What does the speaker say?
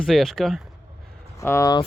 Зешка.